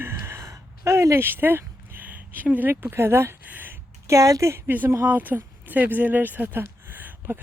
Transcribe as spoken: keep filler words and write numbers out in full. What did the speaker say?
Öyle işte. Şimdilik bu kadar. Geldi bizim hatun sebzeleri satan.